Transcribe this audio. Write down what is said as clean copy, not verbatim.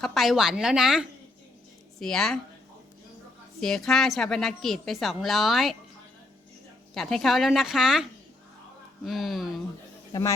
เขาไปหวันแล้วนะ เสียค่าฌาปนกิจไป200จัดให้เขาแล้วนะคะ จะมา